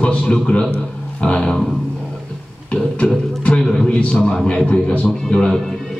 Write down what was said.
First look र trailer रिलिजसम्म हामी आइपुगेका छौँ। एउटा।